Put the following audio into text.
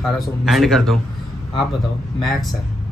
1800 and कर दो। आप बताओ, मैक्स है।